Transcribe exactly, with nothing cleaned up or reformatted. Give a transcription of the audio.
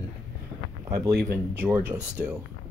I believe in Georgia still.